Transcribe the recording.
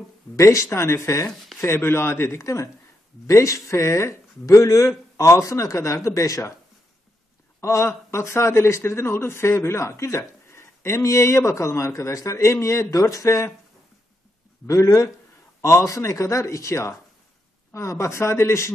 5 tane F, F bölü A dedik değil mi? 5F bölü A'sı ne kadardı? 5A. A bak sadeleştirdin oldu F bölü A. Güzel. MY'ye bakalım arkadaşlar. MY 4F bölü A'sı ne kadar? 2A. Aa, bak sadeleşince.